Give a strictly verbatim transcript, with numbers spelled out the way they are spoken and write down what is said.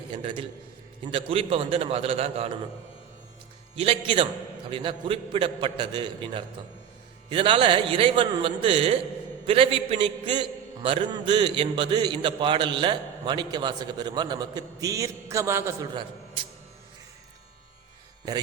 என்றதில் இந்த குறிப்பை வந்து நம்ம அதில் தான் காணணும். இலக்கிதம் அப்படின்னா குறிப்பிடப்பட்டது அப்படின்னு அர்த்தம். இதனால இறைவன் வந்து பிறவி பிணிக்கு மருந்து என்பது இந்த பாடல்ல மாணிக்க வாசக பெருமான் நமக்கு தீர்க்கமாக சொல்றார். நிறைய.